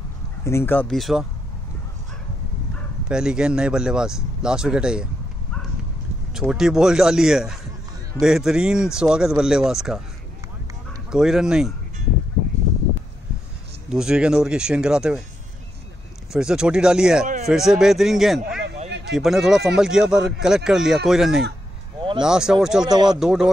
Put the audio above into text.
Inning का 20वां, पहली गेंद नए बल्लेबाज, लास्ट विकेट है ये। छोटी बॉल डाली है, बेहतरीन स्वागत बल्लेबाज का, कोई रन नहीं। दूसरी गेंद ओवर की शेन कराते हुए फिर से छोटी डाली है, फिर से बेहतरीन गेंद, कीपर ने थोड़ा फंबल किया पर कलेक्ट कर लिया, कोई रन नहीं। लास्ट ओवर चलता हुआ 2 डॉट।